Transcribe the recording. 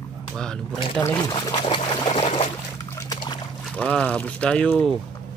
Wah, lumpur hitam lagi. Wah, Abu Tayo.